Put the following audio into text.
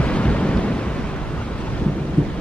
(no speech)